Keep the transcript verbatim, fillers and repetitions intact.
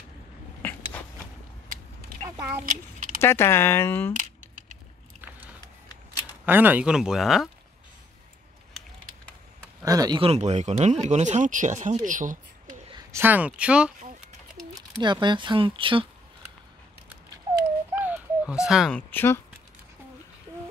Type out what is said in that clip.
짜잔. 짜잔. 아연아, 이거는 뭐야? 아연아, 이거는 뭐야, 이거는? 이거는 상추야, 상추. 상추? 네, 아빠야, 상추. 어, 상추.